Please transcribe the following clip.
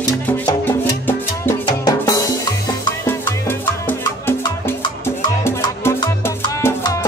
(no speech)